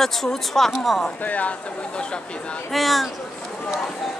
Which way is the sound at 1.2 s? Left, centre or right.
Left.